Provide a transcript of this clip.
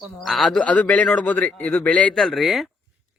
ಅದು ಬೆಳೆ ನೋಡ್ಬೋದ್ರಿ. ಇದು ಬೆಳೆ ಐತಲ್ರಿ.